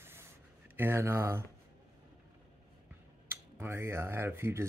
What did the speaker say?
And I had a few